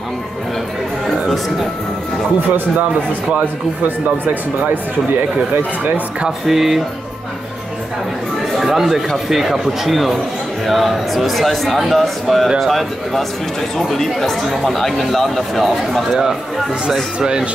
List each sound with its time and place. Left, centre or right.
3.8 s speech: right
6.2 s speech: centre
8.5 s speech: centre
17.2 s speech: centre